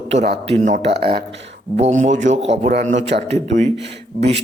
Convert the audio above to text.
রাত্রি 9টা 1, ব্রহ্মযোগ অপরাহ্ন 4টে 2।